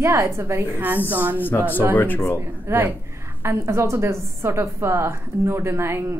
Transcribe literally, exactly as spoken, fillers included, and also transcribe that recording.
Yeah, it's a very hands-on uh, It's not so virtual. learning experience. Right. Yeah. And there's also there's sort of uh, no denying.